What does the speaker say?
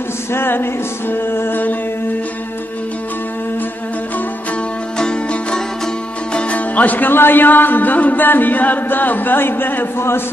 Seni seni. Aşkınla yandım ben yarda vay vefasız.